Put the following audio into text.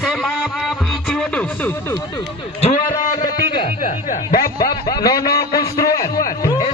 SMA Ciwedus. Juara ketiga Bab Nono Kustruan.